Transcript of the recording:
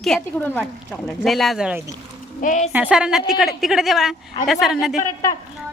तिकडून वाट चॉकलेट. लय लाजळ आहे ती. हा, सरांना तिकडे तिकडे दे बाळा, त्या सरांना दे. परत टाक.